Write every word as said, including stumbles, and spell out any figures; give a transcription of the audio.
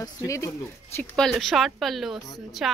వస్తుంది. ఇది చిక్ పళ్ళు, షార్ట్ పళ్ళు వస్తుంది.